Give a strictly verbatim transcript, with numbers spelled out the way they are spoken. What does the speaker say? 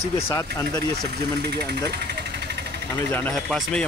इसी के साथ अंदर ये सब्जी मंडी के अंदर हमें जाना है, पास में ही।